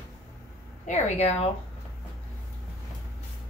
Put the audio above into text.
There we go.